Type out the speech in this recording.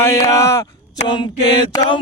চমকে।